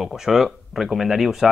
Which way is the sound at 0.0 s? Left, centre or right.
Centre.